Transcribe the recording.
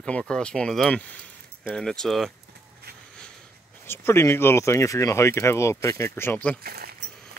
Come across one of them, and it's a pretty neat little thing if you're gonna hike and have a little picnic or something.